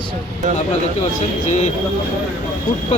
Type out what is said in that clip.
আপনারা দেখতে পাচ্ছেন যে ফুটপাত।